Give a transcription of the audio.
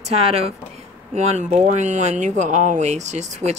Tired of one boring one, you can always just switch.